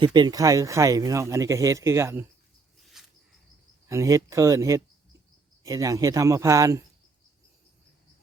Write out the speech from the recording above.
ที่เป็นไข่คือไข่พี่น้อง อันนี้ก็เฮ็ดคือกัน อันเฮ็ดเคินเฮ็ด เฮ็ดอย่างเฮ็ดธรรมพานต์